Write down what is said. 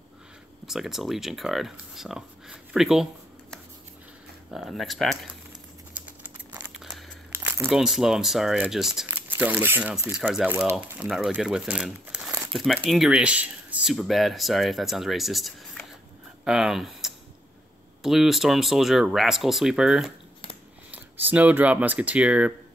Looks like it's a Legion card, so it's pretty cool. Next pack. I'm going slow, I'm sorry. I just don't really pronounce these cards that well. I'm not really good with it, and with my English, super bad. Sorry if that sounds racist. Blue Storm Soldier, Rascal Sweeper, Snowdrop Musketeer,